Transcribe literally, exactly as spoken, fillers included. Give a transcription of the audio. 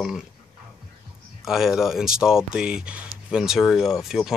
Um, I had uh, installed the Venturi uh, fuel pump.